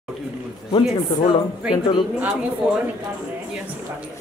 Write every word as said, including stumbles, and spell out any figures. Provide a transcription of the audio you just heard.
One second, sir, hold on. Very good evening to you all. Yes.